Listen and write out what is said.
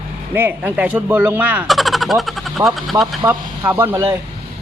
นี่ตั้งแต่ชุดบนลงมาบ๊อบบ๊อบบ๊อบบ๊อบคาร์บอนมาเลย